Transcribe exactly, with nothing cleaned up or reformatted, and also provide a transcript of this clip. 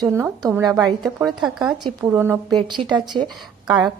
জন্য তোমরা বাড়িতে পড়ে থাকা যে পুরনো বেডশিট আছে।